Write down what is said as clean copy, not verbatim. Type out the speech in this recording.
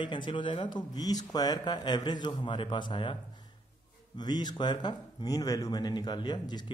Cancel हो जाएगा, तो we square का एवरेज जो हमारे पास आया, we square का मीन वैल्यू मैंने निकाल लिया, जिसकी।